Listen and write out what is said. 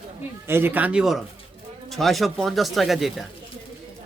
এই যে কাঞ্জিভরম 650 টাকা যেটা।